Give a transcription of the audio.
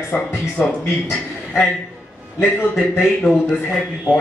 Some piece of meat. And little did they know this heavy boy.